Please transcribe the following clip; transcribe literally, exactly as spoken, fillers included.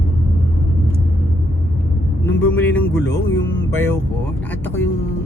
Nung bumili ng gulong, yung bayaw ko, nakita ko yung